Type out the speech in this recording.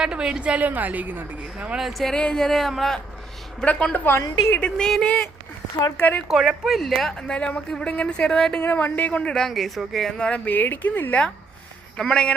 മേടിച്ചാലോ എന്ന് ആലോചിക്കുന്നുണ്ട് കേസ്. നമ്മൾ ചെറിയ ചെറിയ നമ്മളെ ഇവിടെ കൊണ്ട് വണ്ടി ഇടുന്നതിന് ആൾക്കാർ കുഴപ്പമില്ല. എന്നാലും നമുക്ക് ഇവിടെ ഇങ്ങനെ ചെറുതായിട്ട് ഇങ്ങനെ വണ്ടിയെ കൊണ്ട് ഇടാം കേസ്. ഓക്കെ, എന്ന് പറഞ്ഞാൽ മേടിക്കുന്നില്ല. നമ്മളിങ്ങനെ.